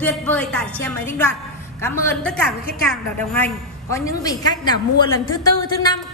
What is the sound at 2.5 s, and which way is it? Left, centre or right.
Speech, left.